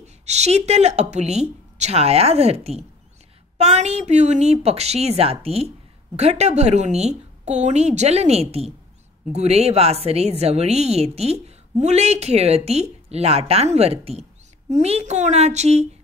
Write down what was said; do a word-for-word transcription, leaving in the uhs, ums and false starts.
शीतल आपुली छाया धरती. पाणी पिऊनी पक्षी जाती, घट भरुनी कोणी जल नेती. गुरे वासरे जवळी येती, मुले खेळती लाटांवरती. मी कोणाची?